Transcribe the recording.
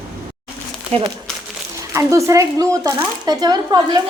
हे बघा. आणि दुसरा एक ब्लू होता ना, त्याच्यावर प्रॉब्लेम.